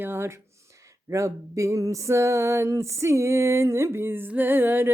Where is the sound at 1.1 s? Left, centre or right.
Right.